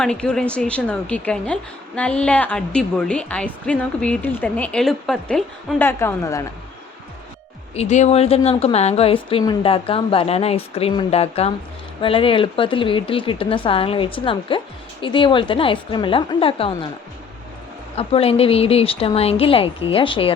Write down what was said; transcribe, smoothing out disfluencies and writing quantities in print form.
മണിക്കൂറിന് ശേഷം നോക്കിക്കഴിഞ്ഞാൽ നല്ല അടിപൊളി ഐസ്ക്രീം നമുക്ക് വീട്ടിൽ തന്നെ എളുപ്പത്തിൽ ഉണ്ടാക്കാവുന്നതാണ്. ഇതേപോലെ തന്നെ നമുക്ക് mango ice cream ഉണ്ടാക്കാം, banana ice cream ഉണ്ടാക്കാം. വളരെ എളുപ്പത്തിൽ വീട്ടിൽ കിട്ടുന്ന സാധനങ്ങൾ വെച്ച് നമുക്ക് ഇതേപോലെ തന്നെ ഐസ്ക്രീം എല്ലാം ഉണ്ടാക്കാവുന്നതാണ്. അപ്പോൾ എന്റെ വീഡിയോ ഇഷ്ടമായെങ്കിൽ ലൈക്ക് ചെയ്യുക, ഷെയർ.